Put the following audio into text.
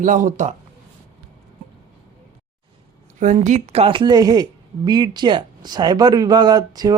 होता. रणजित कासले हे बीडच्या सायबर विभागात सेवा.